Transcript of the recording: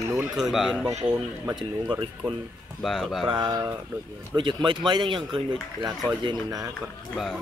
នួនឃើញមានបងប្អូនមួយចំនួនក៏រិះគន់ គាត់ប្រើដូចជាថ្មីថ្មីហ្នឹងយ៉ាងឃើញដូចកីឡាករយេនីណាគាត់ បាទ។